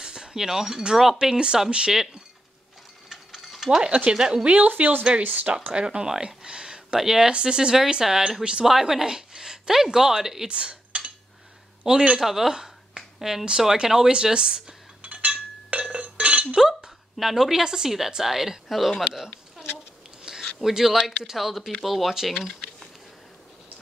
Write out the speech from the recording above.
You know, dropping some shit. Why? Okay, that wheel feels very stuck. I don't know why. But yes, this is very sad, which is why when I... Thank God it's only the cover. And so I can always just... Boop! Now nobody has to see that side. Hello, mother. Hello. Would you like to tell the people watching?